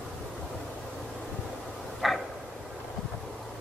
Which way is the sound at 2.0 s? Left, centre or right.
Centre.